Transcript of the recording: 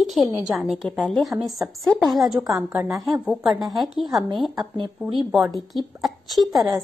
खेलने जाने के पहले हमें सबसे पहला जो काम करना है वो करना है कि हमें अपने पूरी बॉडी की अच्छी तरह।